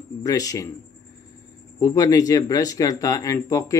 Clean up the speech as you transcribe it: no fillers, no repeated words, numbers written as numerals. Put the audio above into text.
Brushing, ऊपर नीचे brush करता, एंड।